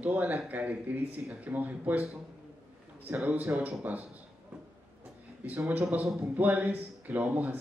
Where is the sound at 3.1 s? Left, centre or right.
Right.